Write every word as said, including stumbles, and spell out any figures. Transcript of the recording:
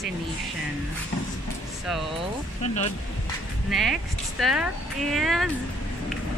Destination. So, Sunod. Next step is